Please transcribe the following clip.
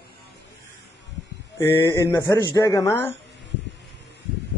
المفارش ده يا جماعة.